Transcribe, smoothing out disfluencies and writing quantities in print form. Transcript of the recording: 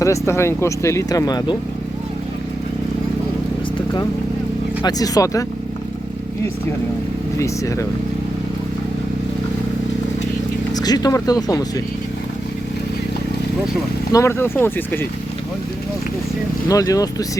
300 гривень коштує літра меду. Ось така. А ці соти? 200 гривень. 200 гривень. Скажіть номер телефону свій. Прошу. Номер телефону свій скажіть. 097 097.